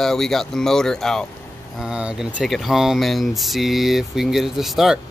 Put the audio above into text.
We got the motor out. Gonna take it home and see if we can get it to start.